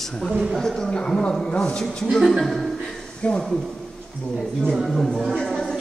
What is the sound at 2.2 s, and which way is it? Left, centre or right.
Speech, centre.